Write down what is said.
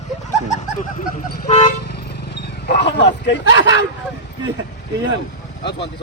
આ બસ કઈ. કિયન.